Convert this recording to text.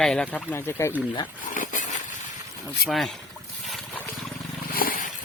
กล้แล้วครับน่าจะใกล้อิ่มแล้ว เอาไป